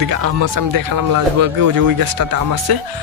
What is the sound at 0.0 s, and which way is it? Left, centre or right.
Speech, right.